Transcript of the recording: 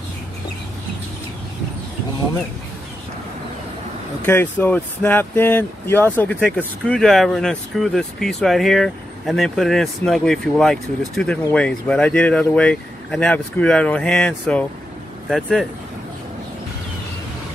One moment. Okay, so it's snapped in. You also can take a screwdriver and then screw this piece right here and then put it in snugly if you would like to. There's two different ways, but I did it the other way. I didn't have a screwdriver on hand, so that's it.